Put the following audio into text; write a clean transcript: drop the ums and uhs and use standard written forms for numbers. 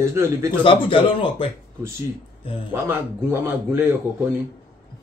There is no elevator. Kò sábùjá lọ́rùn ọ̀pẹ. Kò sí. Wàá máa gun lẹ́yọ kọ̀ọ̀kan ni.